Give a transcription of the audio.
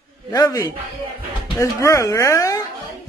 Novi, it's broke, right?